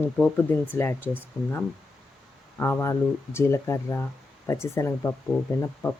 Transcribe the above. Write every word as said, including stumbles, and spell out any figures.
పోపు దినుసులు యాడ్ చేసుకుందాం. ఆవాలు, జీలకర్ర, పచ్చిశనగపప్పు, మినప్పప్పు.